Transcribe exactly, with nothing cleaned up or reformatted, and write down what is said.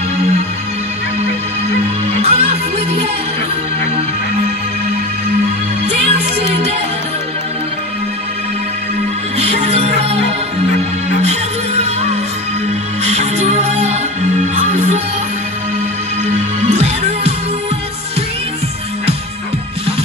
Off with your head. Dance till you're dead. Heads will roll, heads will roll, heads will roll on the floor. Glitter on the wet streets.